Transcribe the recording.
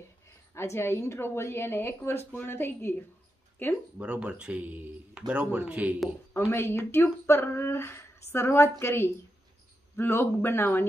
આજે આ ઇન્ટ્રો બોલીએ અને એક વર્ષ પૂર્ણ થઈ ગયું, કેમ? બરોબર છે, બરોબર છે. અમે યુટ્યુબ પર શરૂઆત કરી વ્લોગ બનાવવાની.